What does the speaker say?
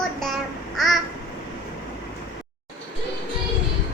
Them up.